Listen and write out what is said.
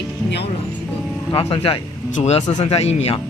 鸟人这个。然后剩下煮的是剩下1米啊。